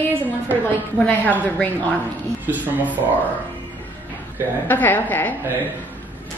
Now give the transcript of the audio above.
And one for like when I have the ring on me. Just from afar. Okay. Okay, okay. Hey.